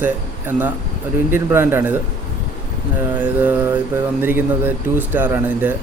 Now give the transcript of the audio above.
എന്ന ഒരു ഇന്ത്യൻ ബ്രാൻഡാണിത്. ഇത് ഇപ്പോൾ വന്നിരിക്കുന്നത് 2 സ്റ്റാറാണ് ഇതിന്റെ.